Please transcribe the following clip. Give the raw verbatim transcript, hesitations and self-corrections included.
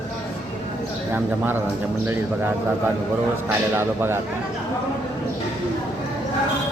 हे आमच्या महाराजांच्या मंडळीत बघा. आज आता आम्ही बरोबरच काल्याला आलो बघा आता.